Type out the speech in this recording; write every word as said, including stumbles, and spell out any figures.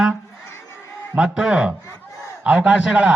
ಮತ್ತು ಅವಕಾಶಗಳ.